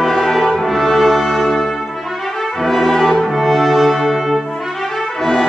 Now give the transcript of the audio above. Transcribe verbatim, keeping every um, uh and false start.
(no speech)